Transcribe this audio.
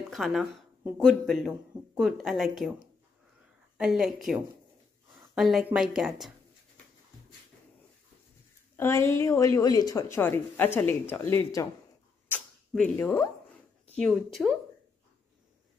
खाना। Good Billu, good, I like you, I like you, I like my cat. Oli Oli Oli, sorry. अच्छा late जाओ, late जाओ Billu, cute.